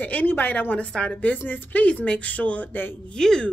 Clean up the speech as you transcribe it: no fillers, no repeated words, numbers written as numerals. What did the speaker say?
To anybody that want to start a business, please make sure that you